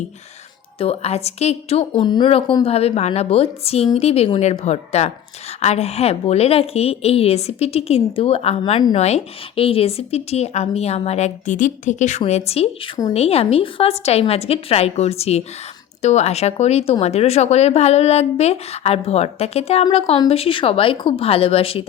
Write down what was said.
তো আজকে একটু অন্যরকমভাবে বানাবো চিংড়ি বেগুনের ভর্তা। আর হ্যাঁ, বলে রাখি, এই রেসিপিটি কিন্তু আমার নয়, এই রেসিপিটি আমি আমার এক দিদির থেকে শুনেছি, শুনেই আমি ফার্স্ট টাইম আজকে ট্রাই করছি। তো আশা করি তোমাদেরও সকলের ভালো লাগবে। আর ভর্তা খেতে আমরা কম বেশি সবাই খুব ভালোবাসি।